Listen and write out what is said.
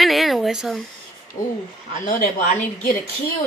Anyway, so. Ooh, I know that, but I need to get a kill.